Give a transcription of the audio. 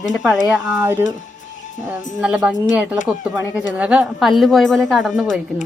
ഇതിന്റെ പഴയ ആ ഒരു നല്ല ഭംഗിയായിട്ടുള്ള കൊത്തുപണിയൊക്കെ ചെയ്യുന്നതൊക്കെ പല്ല് പോയ പോലെ കടന്നു പോയിരിക്കുന്നു.